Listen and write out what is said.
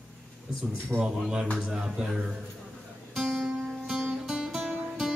This one's for all the lovers out there.